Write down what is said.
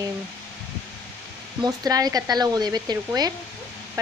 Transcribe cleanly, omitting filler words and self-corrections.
Mostrar el catálogo de Betterware.